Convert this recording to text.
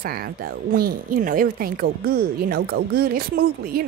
Time though, when, you know, everything go good, you know, go good and smoothly, you